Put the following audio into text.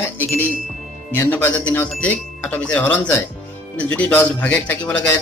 এইখিনি 99,360ক 7 বিছেৰে হৰণ যায়। কিন্তু যদি 10 ভাগ 1 থাকিব লাগে।